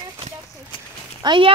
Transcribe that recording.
Yeah.